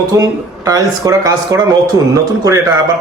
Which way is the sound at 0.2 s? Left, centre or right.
Centre.